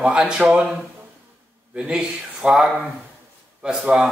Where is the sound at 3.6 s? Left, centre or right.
Centre.